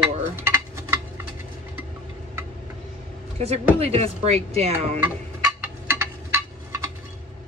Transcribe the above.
Because it really does break down.